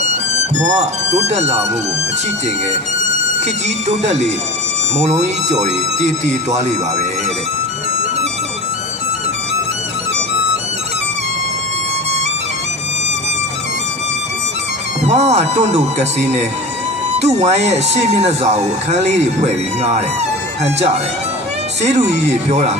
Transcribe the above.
အဖွားကတိုးတက်လာမှုကိုမချိတင်ခဲ့ခေတ်ကြီးတိုးတက်လေမုံလုံးကြီးကြော်တွေတေးတေးသွားလေပါပဲတဲ့။အဖွားကတွန့်တိုကက်စီနဲ့သူ့ဝိုင်းရဲ့အရှိမျက်နှာစာကိုအခန်းလေးတွေဖွဲ့ပြီးငှားတယ်ဟန်ကြတယ်ဆေးလူကြီးတွေပြောတာ။